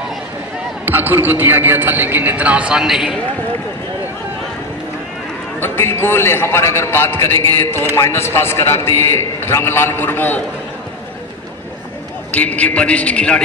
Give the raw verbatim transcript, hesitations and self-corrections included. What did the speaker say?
ठाकुर को दिया गया था, लेकिन इतना आसान नहीं। और बिल्कुल यहाँ पर अगर बात करेंगे तो माइनस पास करार दिए रंगलाल मुर्मू, टीम के वरिष्ठ खिलाड़ी।